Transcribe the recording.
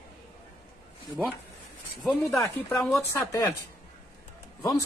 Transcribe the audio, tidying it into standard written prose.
Tá bom? Vou mudar aqui para um outro satélite. Vamos.